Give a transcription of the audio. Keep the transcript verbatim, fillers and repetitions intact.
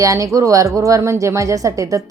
आणि गुरुवार गुरुवार म्हणजे माझ्यासाठी दत्त.